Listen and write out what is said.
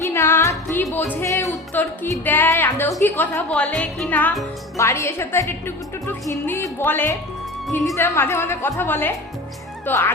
কি না, কি বোঝে, উত্তর কি দেয়, আদৌ কি কথা বলে কি না। বাড়ি এসে তো একটু একটু একটু হিন্দি বলে, হিন্দিতে মাঝে মাঝে কথা বলে। তো।